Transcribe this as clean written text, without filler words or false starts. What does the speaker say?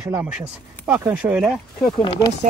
Aşılamışız. Bakın şöyle kökünü göster.